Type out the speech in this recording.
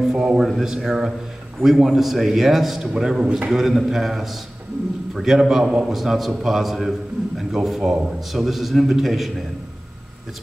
Forward in this era, we want to say yes to whatever was good in the past, forget about what was not so positive, and go forward. So this is an invitation in. It's